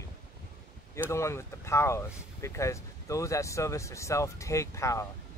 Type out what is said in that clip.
You're the one with the powers, because those that service yourself take power.